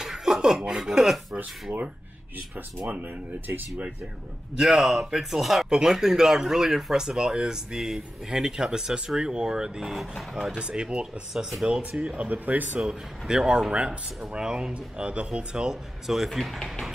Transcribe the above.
So if you want to go to the first floor, you just press 1, man, and it takes you right there, bro. Yeah, thanks a lot. But one thing that I'm really impressed about is the handicap accessory or the disabled accessibility of the place. So there are ramps around the hotel. So if you